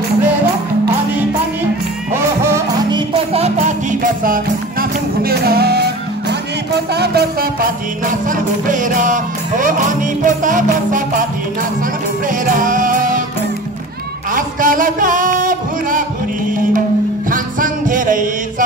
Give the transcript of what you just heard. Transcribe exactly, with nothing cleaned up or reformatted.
उफ्रेर अनि पनि हो हो अनि पोता पाटी बस्छ नाच्छन् घुमेर, अनि पोता बस्छ पाटी नाच्छन् उफ्रेर, हो अनि पोता बस्छ पाटी नाच्छन् उफ्रेर। आजकलका भुराभुरी खान्छन् धेरै।